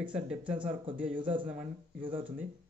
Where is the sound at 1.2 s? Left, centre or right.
Centre.